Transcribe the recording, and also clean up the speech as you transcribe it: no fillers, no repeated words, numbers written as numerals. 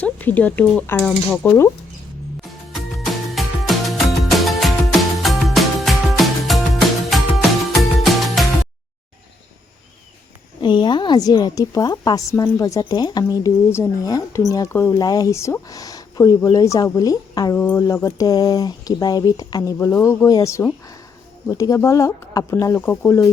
ভিডিঅ'টো আৰম্ভ কৰোঁ। এয়া আজি ৰাতিপুৱা 5মান বজাতে আমি দুয়োজনীয়ে ধুনীয়াকৈ ওলাই আহিছোঁ ফুৰিবলৈ যাওঁ বুলি আৰু লগতে কিবা এবিধ আনিবলৈও গৈ আছোঁ। গতিকে ব'লক, আপোনালোককো লৈ।